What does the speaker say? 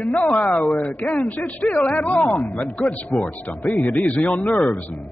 Nohow can sit still that long. But good sport, Stumpy. It easy on nerves and